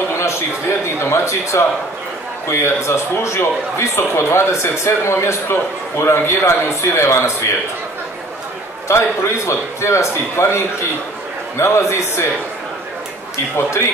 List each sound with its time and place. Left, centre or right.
0.8 s a man's voice: left
8.8 s a man's voice: left
13.6 s a man's voice: left